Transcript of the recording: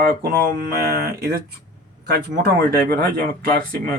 কোনো এদের কাজ মোটামুটি টাইপের হয়, যেমন ক্লার্কশিপ।